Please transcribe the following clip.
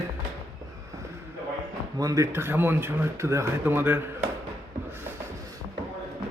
মন্দিরটা কেমন চলো একটু দেখাই তোমাদের।